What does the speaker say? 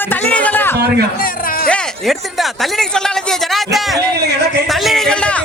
தள்ளி சொல்றா. பாருங்க. ஏய், எடுத்துட்டா தள்ளி நிக்க சொல்லலாம் ஜனாத்த. தள்ளி நில்லுங்க, எல்லாம் கை தள்ளி நிக்க சொல்றா.